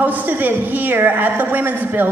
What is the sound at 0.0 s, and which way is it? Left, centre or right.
A man's voice, right.